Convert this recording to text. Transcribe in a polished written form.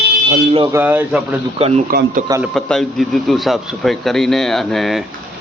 Hello guys, આપણે દુકાનનું કામ તો કાલે પતાવી દીધું હતું સાફ સફાઈ કરીને અને.